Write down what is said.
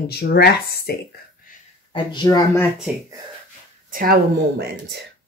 Drastic, a dramatic tower moment.